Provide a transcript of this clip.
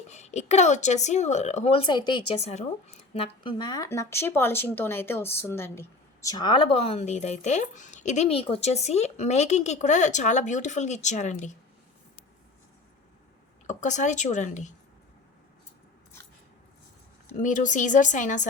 ఇక్కడ వచ్చేసి హోల్స్ అయితే ఇచ్చేసారు. నక్షి పాలిషింగ్తోనైతే వస్తుందండి. చాలా బాగుంది ఇదైతే. ఇది మీకు వచ్చేసి మేకింగ్కి కూడా చాలా బ్యూటిఫుల్గా ఇచ్చారండి. ఒక్కసారి చూడండి. మీరు సీజర్స్ అయినా సరే.